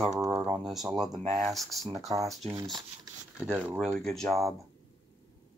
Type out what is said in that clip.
Cover art on this. I love the masks and the costumes. They did a really good job.